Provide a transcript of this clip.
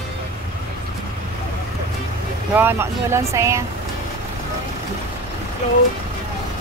Rồi mọi người lên xe.